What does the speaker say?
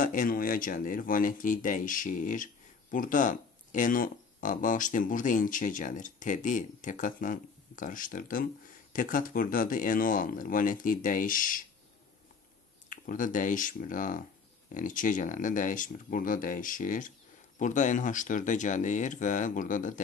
NO-ya gəlir, valentliyi dəyişir. Burada NO, bağışlayın, burada N2-yə gəlir. T-dir, Tekatla qarışdırdım. Tekat buradadır, NO alınır. Valentliyi dəyiş. Burada dəyişmir ha. Yəni 2-yə gələndə dəyişmir. Burada dəyişir. Burada NH4-ə gəlir və burada da